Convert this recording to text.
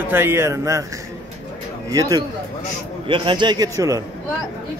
Tayyor naq yetuk. Yo, qanchaga ketdi shular? Bular.